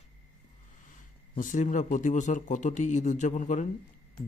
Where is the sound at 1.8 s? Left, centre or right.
Left.